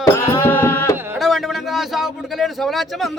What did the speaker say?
అడవంటి గుణంగా సాగు పుట్టుకలేని సవలాచ్చం.